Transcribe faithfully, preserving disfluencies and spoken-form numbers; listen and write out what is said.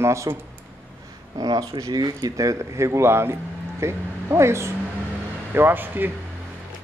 Nosso, no nosso jig aqui, tem regular ali, ok? Então é isso. Eu acho que